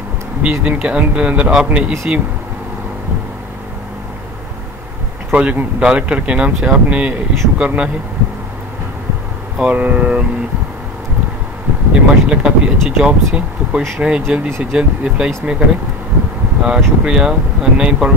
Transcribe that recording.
20 दिन के अंदर अंदर आपने इसी प्रोजेक्ट डायरेक्टर के नाम से आपने इशू करना है। और ये माशाल्लाह काफ़ी अच्छी जॉब्स हैं, तो कोशिश रहे जल्दी से जल्द अप्लाई इसमें करें। शुक्रिया। नई।